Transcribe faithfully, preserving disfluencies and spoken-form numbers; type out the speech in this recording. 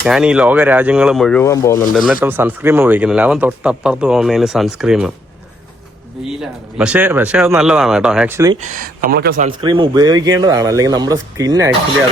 ഞാൻ ഈ ലോക രാജ്യങ്ങൾ മുഴുവൻ പോകുന്നുണ്ട്, എന്നിട്ടും സൺസ്ക്രീൻ ഉപയോഗിക്കുന്നില്ല. അവൻ തൊട്ടപ്പുറത്ത് പോകുന്നതിന് സൺസ്ക്രീം. പക്ഷേ പക്ഷേ അത് നല്ലതാണ് കേട്ടോ. ആക്ച്വലി നമ്മളൊക്കെ സൺസ്ക്രീൻ ഉപയോഗിക്കേണ്ടതാണ്, അല്ലെങ്കിൽ നമ്മുടെ സ്കിൻ ആക്ച്വലി.